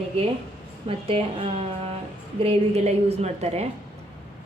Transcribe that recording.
ಮತ್ತು ಗ್ರೇವಿಗೆಲ್ಲ ಯೂಸ್ ಮಾಡ್ತಾರೆ.